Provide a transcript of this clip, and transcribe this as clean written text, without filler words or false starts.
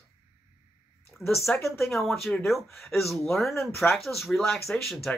The second thing I want you to do is learn and practice relaxation techniques.